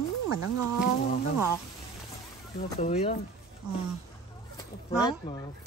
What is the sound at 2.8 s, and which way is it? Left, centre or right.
Speech, centre.